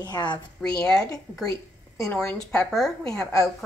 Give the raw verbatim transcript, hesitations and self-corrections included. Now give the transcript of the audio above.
We have red, green, and orange pepper. We have okra.